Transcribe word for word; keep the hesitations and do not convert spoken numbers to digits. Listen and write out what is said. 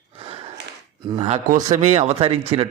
నా కోసమే అవతరించిన.